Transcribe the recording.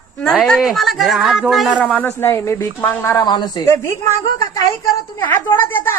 नंतर तुम्हाला नाही, मी हात गरज राहत नाही. जोडणारा माणूस नाही, मी भीक मागणारा माणूस आहे. ते भीक मागू का काही करो, तुम्ही हात जोडत येता.